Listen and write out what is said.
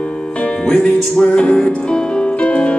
With each word.